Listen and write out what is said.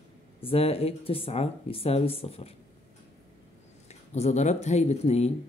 زائد 9 يساوي 0. وإذا ضربت هي باثنين.